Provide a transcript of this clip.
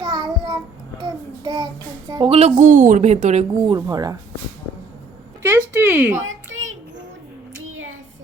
ওগুলো গুড়, ভেতরে গুড় ভরা। টেস্টি।